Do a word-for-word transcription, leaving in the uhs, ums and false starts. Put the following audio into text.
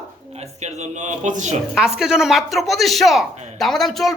আজকের জন্য পঁচিশশো। আজকের জন্য মাত্র পঁচিশশো। হ্যাঁ। দামাদাম চলবে।